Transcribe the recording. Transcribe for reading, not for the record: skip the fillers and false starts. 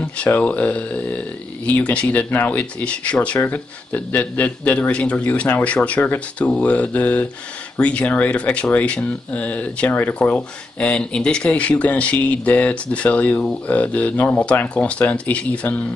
So here you can see that now it is short circuit, that there is introduced now a short circuit to the regenerative acceleration generator coil. And in this case you can see that the value, the normal time constant, is even